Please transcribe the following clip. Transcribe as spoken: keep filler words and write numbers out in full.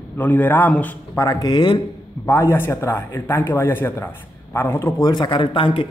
Lo liberamos para que él vaya hacia atrás, el tanque vaya hacia atrás, para nosotros poder sacar el tanque.